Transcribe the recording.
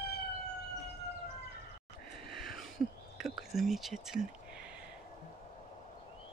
Какой замечательный.